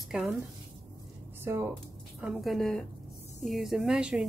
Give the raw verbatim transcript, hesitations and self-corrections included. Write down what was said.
Scan. So I'm gonna use a measuring